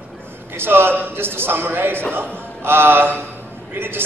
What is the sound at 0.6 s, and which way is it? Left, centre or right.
A man's voice, right.